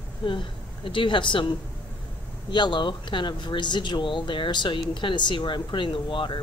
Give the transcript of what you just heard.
I do have some yellow kind of residual there, so you can kind of see where I'm putting the water.